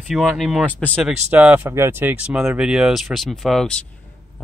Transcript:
If you want any more specific stuff, I've got to take some other videos for some folks.